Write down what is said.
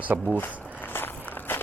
Sa booth.